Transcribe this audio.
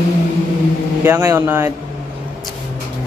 Kaya ngayon,